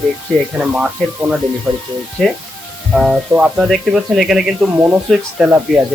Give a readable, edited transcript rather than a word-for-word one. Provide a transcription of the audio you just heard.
দেখছি এখানে মাছের পোনা ডেলিভারি চলছে। তো আপনারা দেখতে পাচ্ছেন এখানে কিন্তু মনোসেক্স তেলাপিয়া।